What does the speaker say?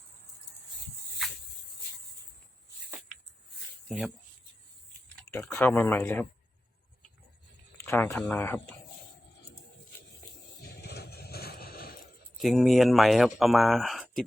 นี่ครับ ตัดข้าวใหม่ๆเลยครับ ข้างคันนาครับ จึงมีอันใหม่ครับ เอามาติด